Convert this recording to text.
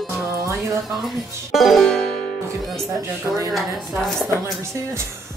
Aw, you look Amish. You could post that joke on the internet because they'll never see it.